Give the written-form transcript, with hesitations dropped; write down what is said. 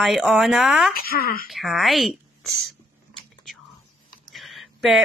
On a kite. Good job. B.